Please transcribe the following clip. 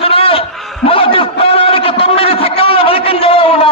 మొదటి స్థానానికి 9 సెకండ్ల వెనుకంజలో.